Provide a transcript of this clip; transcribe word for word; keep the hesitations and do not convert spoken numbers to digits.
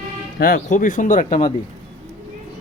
হ্যাঁ, খুবই সুন্দর একটা মাদি।